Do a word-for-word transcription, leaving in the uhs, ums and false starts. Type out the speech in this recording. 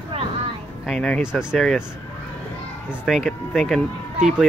I know, he's so serious. He's thinking, thinking deeply.